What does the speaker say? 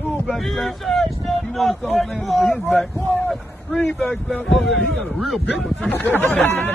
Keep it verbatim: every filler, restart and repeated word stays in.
Full back flap. He want to soft landing for his back. Three back flap. Oh yeah, he got a real big one too.